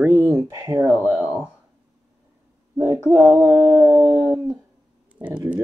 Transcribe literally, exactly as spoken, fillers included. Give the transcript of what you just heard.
Green parallel. McClelland. Andrew.